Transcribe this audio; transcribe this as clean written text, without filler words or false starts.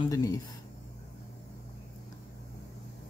Underneath.